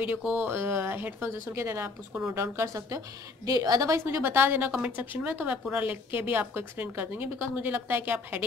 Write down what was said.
Video को headphone से सुन के देना, आप उसको नोट डाउन कर सकते हो। अदरवाइज मुझे बता देना कमेंट सेक्शन में, तो मैं पूरा लिख के भी आपको एक्सप्लेन कर दूंगी, because मुझे लगता है कि आप हेडेक।